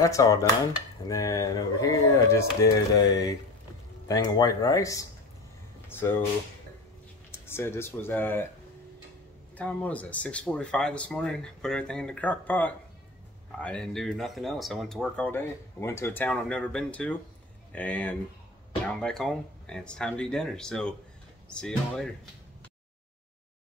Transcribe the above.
That's all done. And then over here, I just did a thing of white rice. So I said this was at, what time was it? 6:45 this morning. Put everything in the crock pot. I didn't do nothing else. I went to work all day. I went to a town I've never been to, and now I'm back home, and it's time to eat dinner. So see y'all later.